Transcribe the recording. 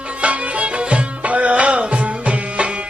Hayatım.